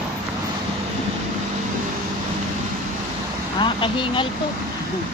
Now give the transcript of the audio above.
Nakakahingal po.